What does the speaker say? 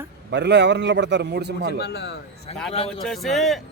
బరిలో ఎవరు నిలబడతారు మూడు సింహాలు? దాంట్లో వచ్చేసి.